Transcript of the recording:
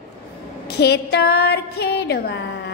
ખેતર ખેડવા.